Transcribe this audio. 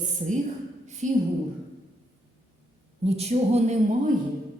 Цих фігур. Нічого немає.